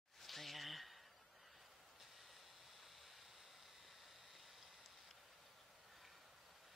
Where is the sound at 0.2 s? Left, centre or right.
Centre.